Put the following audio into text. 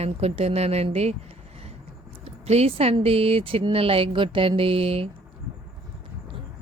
అనుకుంటున్నానండి. ప్లీజ్ అండి, చిన్న లైక్ కొట్టండి.